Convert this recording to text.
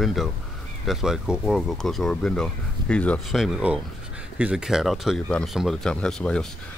Aurobindo. That's why it's called Auroville, because Aurobindo, he's a famous, oh, he's a cat. I'll tell you about him some other time. I have somebody else.